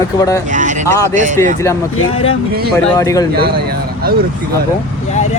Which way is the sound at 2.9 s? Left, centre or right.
Centre.